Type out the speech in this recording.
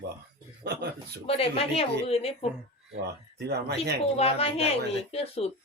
บ่ บ่ได้มาแห้งหมู่อื่นนี่ปู่ บ่ที่ว่ามาแห้ง ที่ปู่ว่ามาแห้งนี่คือสูตร